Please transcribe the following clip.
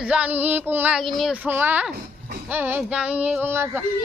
জানি পুঙা গিনি সোয়া, জানি পুঙা।